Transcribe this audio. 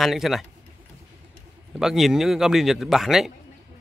Những chân này. Bác nhìn những âm ly Nhật Bản ấy.